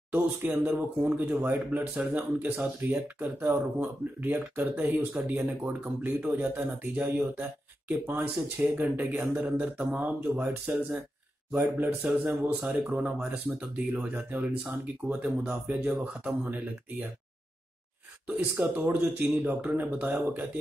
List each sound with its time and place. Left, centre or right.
0.1 s a man's voice: right
7.9 s a man's voice: right
12.4 s a man's voice: centre
18.2 s a man's voice: right